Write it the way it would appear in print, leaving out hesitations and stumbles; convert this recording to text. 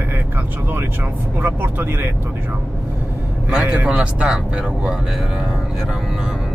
E calciatori, c'era un rapporto diretto, diciamo. Ma anche con la stampa era uguale, era una,